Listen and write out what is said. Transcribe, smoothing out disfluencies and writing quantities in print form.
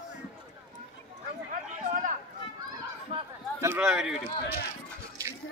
चल बना मेरी वीडियो।